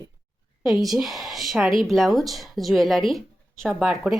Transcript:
এই যে sari, blouse, jewellery সব বার করে।